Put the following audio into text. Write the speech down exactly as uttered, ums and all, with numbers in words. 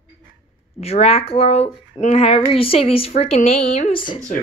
Drakloak, however you say these freaking names.